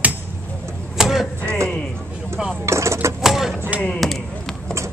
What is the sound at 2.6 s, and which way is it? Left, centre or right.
Speech, right.